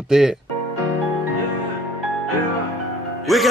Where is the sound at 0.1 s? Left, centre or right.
Centre.